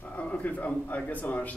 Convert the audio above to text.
I guess I don't understand.